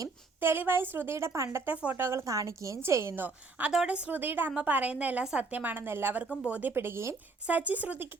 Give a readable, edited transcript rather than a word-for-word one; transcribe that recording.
തെളിവായി ശ്രുതിയുടെ പണ്ടത്തെ ഫോട്ടോകൾ കാണിക്കുകയും ചെയ്യുന്നു. അതോടെ ശ്രുതിയുടെ അമ്മ പറയുന്നതെല്ലാം സത്യമാണെന്ന് എല്ലാവർക്കും ബോധ്യപ്പെടുകയും സച്ചി ശ്രുതിക്ക്